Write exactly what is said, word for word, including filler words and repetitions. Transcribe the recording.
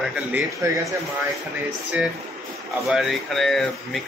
একটা লেট হয়ে গেছে, মা এখানে এসছে, আবার এখানে।